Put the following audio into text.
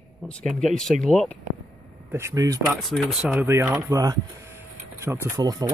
Once again, get your signal up. Dish moves back to the other side of the arc there. Try not to fall off my